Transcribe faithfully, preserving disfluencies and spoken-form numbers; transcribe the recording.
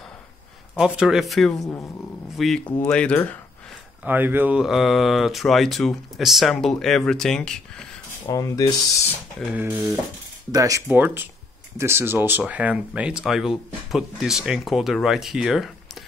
After a few weeks later, I will uh, try to assemble everything on this uh, dashboard. This is also handmade. I will put this encoder right here.